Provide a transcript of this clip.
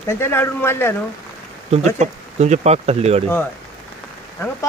तेंच्यांनी हाडून मारल्या न्हू. तुमची पार्क आसली गाडी? हय, हांगा.